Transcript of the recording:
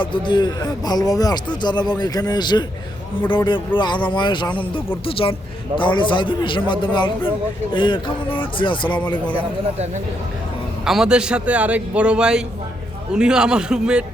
যদি ভালোভাবে আসতে চান এবং এখানে এসে মোটামুটি একটু আরামায়েশ আনন্দ করতে চান, তাহলে সাইদ এভিয়েশনের মাধ্যমে আসবেন, এই কামনা রাখছি। আসসালামু আলাইকুম রহমতুল্লাহ। আমাদের সাথে আরেক বড় ভাই, উনিও আমার রুমমেট।